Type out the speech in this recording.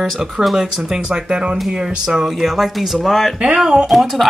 Acrylics and things like that on here. So yeah, I like these a lot. Now onto the